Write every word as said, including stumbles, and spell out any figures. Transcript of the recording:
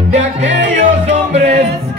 De aquellos hombres.